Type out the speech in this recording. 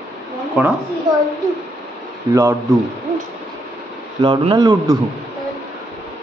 କ'ଣ? ଲଡୁ, ଲଡୁ ନା ଲୁଡୁ?